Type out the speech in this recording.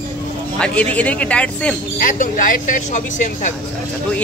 আর এদের কি diet same? একদম, ডায়েট টায়েট সবই সেম থাকবে। আচ্ছা, তো।